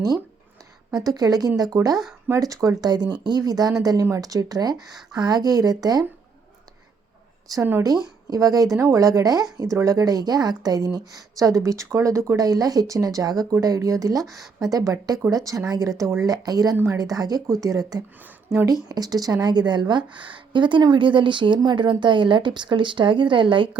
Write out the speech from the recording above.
ಮತ್ತು ಕೆಳಗಿಂದ ಕೂಡ ಮಡಚ್ಕೊಳ್ತಾ ಇದ್ದೀನಿ. ಈ ವಿಧಾನದಲ್ಲಿ ಮಡಚಿಟ್ರೆ ಹಾಗೆ ಇರುತ್ತೆ. ಸೊ ನೋಡಿ, ಇವಾಗ ಇದನ್ನು ಇದ್ರೊಳಗಡೆ ಹೀಗೆ ಹಾಕ್ತಾಯಿದ್ದೀನಿ. ಸೊ ಅದು ಬಿಚ್ಕೊಳ್ಳೋದು ಕೂಡ ಇಲ್ಲ, ಹೆಚ್ಚಿನ ಜಾಗ ಕೂಡ ಹಿಡಿಯೋದಿಲ್ಲ, ಮತ್ತು ಬಟ್ಟೆ ಕೂಡ ಚೆನ್ನಾಗಿರುತ್ತೆ, ಒಳ್ಳೆ ಐರನ್ ಮಾಡಿದ ಹಾಗೆ ಕೂತಿರುತ್ತೆ. ನೋಡಿ ಎಷ್ಟು ಚೆನ್ನಾಗಿದೆ ಅಲ್ವಾ. ಇವತ್ತಿನ ವಿಡಿಯೋದಲ್ಲಿ ಶೇರ್ ಮಾಡಿರುವಂಥ ಎಲ್ಲ ಟಿಪ್ಸ್ಗಳು ಇಷ್ಟ ಆಗಿದ್ರೆ ಲೈಕ್.